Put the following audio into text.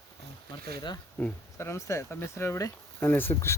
ಮಾಡ್ತಾ ಇದ್ದೀರಾ? ಹ್ಞೂ. ಸರ್ ನಮಸ್ತೆ, ತಮ್ಮ ಹೆಸರು ಹೇಳ್ಬಿಡಿ. ನನ್ನ ಹೆಸರು ಕೃಷ್ಣ.